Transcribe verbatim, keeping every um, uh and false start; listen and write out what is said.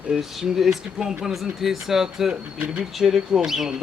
Şimdi eski pompanızın tesisatı bir bir çeyrek olduğundan